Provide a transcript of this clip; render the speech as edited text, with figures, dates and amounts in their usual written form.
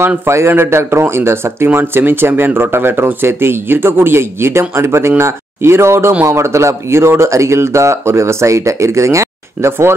500 டிராக்டரும் இந்த Shaktimaan semi champion ரோட்டாவேட்டரும் சேர்த்து இருக்கக்கூடிய இடம் அப்படி பார்த்தீங்கன்னா ஈரோடு மாவட்டத்தில் ஈரோடு அருகில் தான் ஒரு விவசாயிட்ட இருக்குதுங்க. இந்த 4.